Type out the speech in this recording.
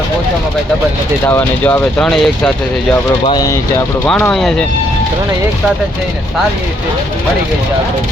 પહોંચવામાં કઈ ડબલ નથી થવાની. જો આપણે ત્રણેય એક સાથે છે, જો આપણો ભાઈ અહીં છે, આપણો ભાણો અહીંયા છે, ત્રણેય એક સાથે છે ને સારી એવી સીટ મળી ગઈ છે આપણે.